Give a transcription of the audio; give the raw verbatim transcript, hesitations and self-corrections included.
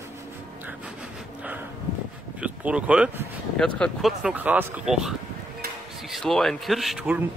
Fürs Protokoll, hier hat's gerade kurz noch Gras gerochen. Sich so ein Kirchturm.